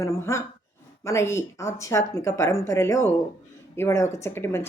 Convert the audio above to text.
నమః. మన ఈ ఆధ్యాత్మిక పరంపరలో ఇవాళ ఒక చక్కటి మంచి